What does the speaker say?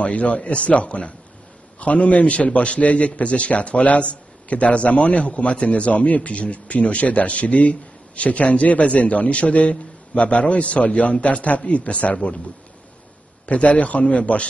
را اصلاح کنند. خانم میشل باشله یک پزشک اطفال است که در زمان حکومت نظامی پینوشه در شیلی شکنجه و زندانی شده و برای سالیان در تبعید به سر برده بود. پدر خانم.